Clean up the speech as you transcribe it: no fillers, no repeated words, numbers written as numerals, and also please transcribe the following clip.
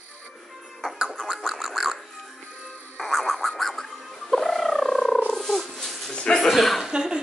Спасибо.